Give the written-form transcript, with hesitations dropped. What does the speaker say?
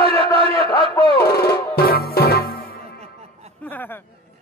দাঁড়িয়ে থাকবো।